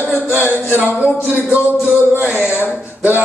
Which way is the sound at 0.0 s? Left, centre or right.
Left.